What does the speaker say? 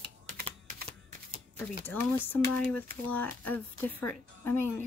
Or be dealing with somebody with a lot of different, I mean,